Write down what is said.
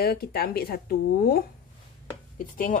Kita ambil satu. Kita tengok.